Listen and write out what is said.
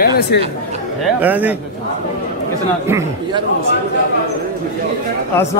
वैसे है जी कितना?